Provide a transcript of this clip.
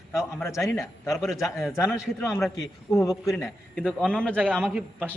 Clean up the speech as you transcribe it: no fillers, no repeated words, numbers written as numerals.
তাও আমরা জানি না। তারপরে জানার ক্ষেত্রেও আমরা কি উপভোগ করি না। কিন্তু অন্যান্য জায়গায় আমাকে পাশে।